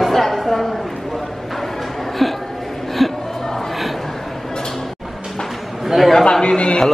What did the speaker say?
Terserah, terserah. Kapan ini? Halo.